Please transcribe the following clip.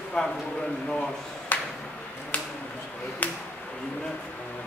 Pahn kupwuren North, ine.